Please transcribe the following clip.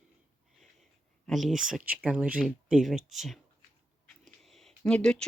Алісочка лежить, дивиться. Ні до чого.